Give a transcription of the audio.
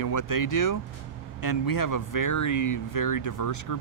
And what they do. And we have a very, very diverse group.